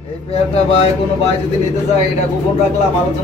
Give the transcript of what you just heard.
এই পেয়ারটা ভাই কোনো ভাই যদি নিতে চায়, এটা গোপন রাখলাম, আলোচনা।